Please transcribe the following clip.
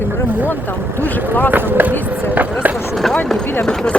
Ремонтом, дуже класному місці розташування біля метро.